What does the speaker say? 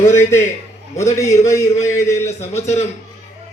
ఎవరైతే మొదటి 20-25 ఏళ్ల సంవత్సరం.